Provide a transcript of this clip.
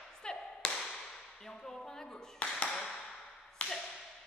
Step. Et on peut reprendre à gauche. Step.